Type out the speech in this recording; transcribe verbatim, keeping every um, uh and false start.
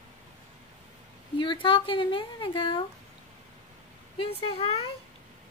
You were talking a minute ago. You say hi?